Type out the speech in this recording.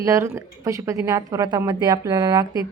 पशुपतीनाथ व्रतामध्ये आपल्याला लागते.